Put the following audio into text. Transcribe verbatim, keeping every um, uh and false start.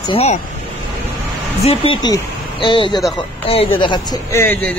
হ্যাঁ, জিপিটি, এই যে দেখো, এই যে দেখাচ্ছে, এই যে।